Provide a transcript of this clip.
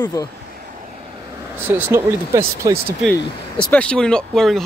Over. So it's not really the best place to be, especially when you're not wearing a